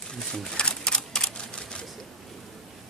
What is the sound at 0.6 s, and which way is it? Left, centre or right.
Camera, centre.